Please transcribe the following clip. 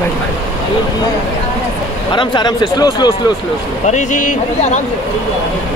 आराम से, आराम से, slow slow slow slow slow. Pari ji. आराम से।